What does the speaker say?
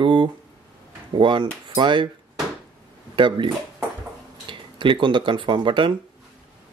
215W. Click on the confirm button.